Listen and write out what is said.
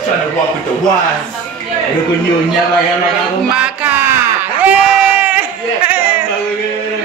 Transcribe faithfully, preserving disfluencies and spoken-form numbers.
Trying to walk with the wise. Maka. Yeah.